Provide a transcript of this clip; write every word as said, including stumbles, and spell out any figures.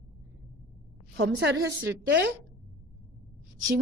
검사를 했을 때.